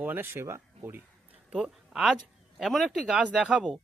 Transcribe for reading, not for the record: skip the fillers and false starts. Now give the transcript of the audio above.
ভগবানের সেবা করি। তো আজ এমন একটি গাছ দেখাবো।